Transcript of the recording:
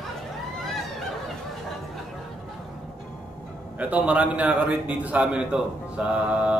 Ito, maraming nakaka-relate dito sa amin ito. Sa